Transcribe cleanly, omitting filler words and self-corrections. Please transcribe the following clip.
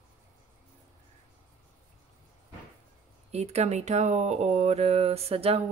ईद का मीठा हो और सजा हुआ।